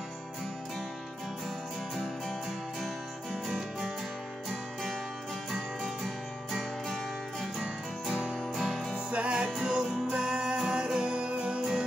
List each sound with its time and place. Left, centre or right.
2.8 s music: centre
5.5 s music: centre
9.1 s music: right
9.6 s music: centre